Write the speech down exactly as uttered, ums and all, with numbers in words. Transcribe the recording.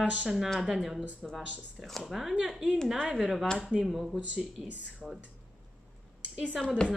Vaša nadanja, odnosno vaša strahovanja i najverovatniji mogući ishod. I samo da znate.